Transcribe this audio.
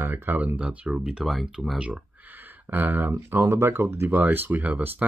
current that you'll be trying to measure. On the back of the device we have a